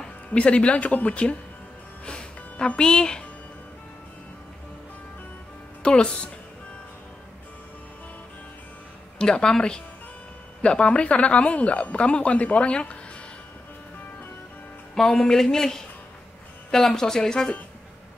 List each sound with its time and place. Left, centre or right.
0.0 s speech: left
2.0 s music: centre
5.8 s speech: centre
9.2 s a woman's voice: centre
15.1 s speech: centre